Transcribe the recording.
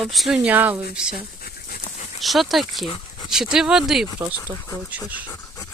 Обслюнявився. Що таке? Чи ти води просто хочеш?